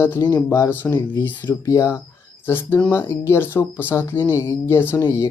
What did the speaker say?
લઈને 1220 રૂપિયા. જસદણમાં 1150 લઈને 1100.